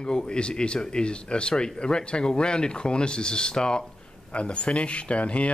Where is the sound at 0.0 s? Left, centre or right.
Left.